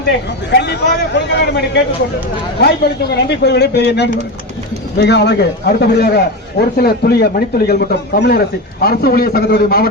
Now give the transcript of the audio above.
கண்டிப்பாக கொடுக்க வேண்டும் என்று கேட்டுக்கொண்டு வாய்ப்பளித்த நன்றி கூறி விடைபெறுகிறேன். நன்றி. மிக அழகு. அடுத்தபடியாக ஒரு சில துளிகள், மணித்துளிகள் மட்டும். தமிழரசி அரசு ஊழியர் சங்கத்தினுடைய மாவட்ட.